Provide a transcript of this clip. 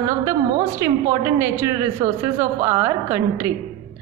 One of the most important natural resources of our country.